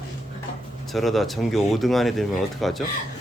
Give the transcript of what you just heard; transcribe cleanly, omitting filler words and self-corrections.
저러다 전교 5등 안에 들면 어떡하죠?